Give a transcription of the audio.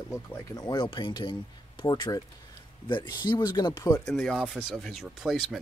Look like an oil painting portrait that he was going to put in the office of his replacement.